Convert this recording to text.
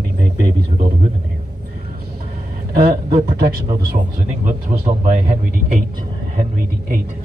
Make babies with other women here. The protection of the swans in England was done by Henry VIII. Henry VIII.